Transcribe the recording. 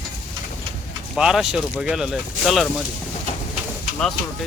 1200 रुपये गेलेलं आहे कलरमध्ये लासूर.